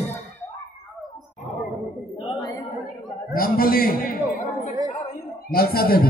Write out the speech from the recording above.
नाम बोली लालसा देवी।